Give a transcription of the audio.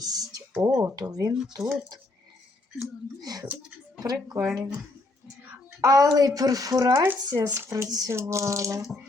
О, то він тут. Прикольно. Але й перфорація спрацювала.